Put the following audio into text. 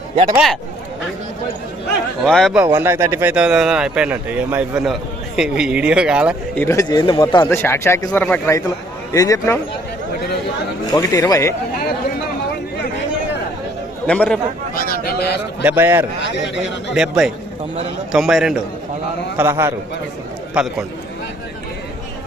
ఎటబా వాయబ్బా, 1,35,000 అయిపోయినట్టు. ఏమైపోయినా వీడియో కాల ఈరోజు ఏంది మొత్తం అంతా షాక్ షాక్ ఇస్తారు మాకు రైతులు. ఏం చెప్పినావు? 1.20. నెంబర్ రేపు 76 70 92 16 11.